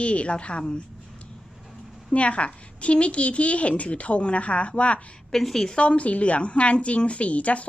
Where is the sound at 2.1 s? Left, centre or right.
Left.